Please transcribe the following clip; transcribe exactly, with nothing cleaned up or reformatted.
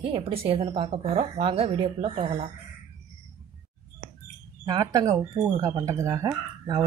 எப்படி செய்யுதுன்னு பார்க்க போகிறோம். வாங்க வீடியோக்குள்ளே போகலாம். நார்த்தங்காய் உப்பு ஊறுகாய் பண்ணுறதுக்காக நான்.